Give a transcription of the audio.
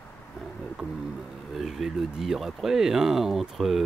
Comme je vais le dire après, hein, entre